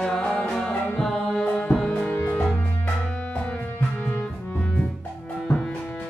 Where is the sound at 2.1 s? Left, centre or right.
Left.